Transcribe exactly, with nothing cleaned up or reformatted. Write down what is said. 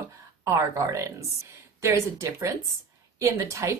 our gardens. There is a difference in the type.